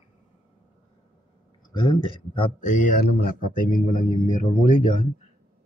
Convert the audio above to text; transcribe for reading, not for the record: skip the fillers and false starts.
Ganun din. Ano mo na, tatiming mo lang yung mirror muli dyan.